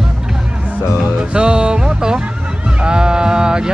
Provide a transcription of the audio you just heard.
So mo to.